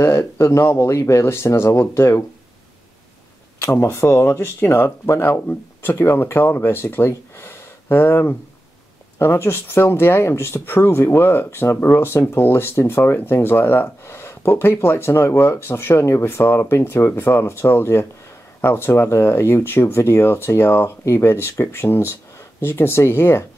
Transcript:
A normal eBay listing as I would do on my phone. I just, you know, went out and took it around the corner basically, and I just filmed the item just to prove it works, and I wrote a simple listing for it and things like that. But people like to know it works. I've shown you before, I've been through it before, and I've told you how to add a YouTube video to your eBay descriptions, as you can see here.